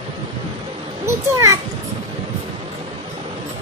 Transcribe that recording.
नीचे हाथ।